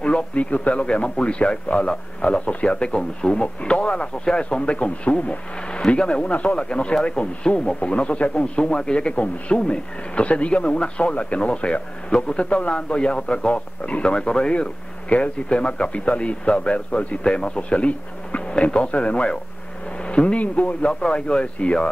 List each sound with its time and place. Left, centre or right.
0.0 s a man's voice: left